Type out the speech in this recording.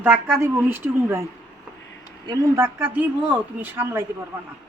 ধাক্কা দিব মিষ্টি কুমড়ায়, এমন ধাক্কা দিব তুমি সামলাইতে পারবা না।